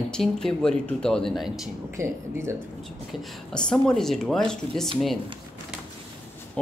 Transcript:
19 February 2019. Okay, these are the things. Okay, someone is advised to this man.